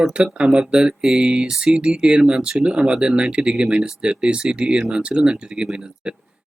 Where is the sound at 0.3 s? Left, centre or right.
Centre.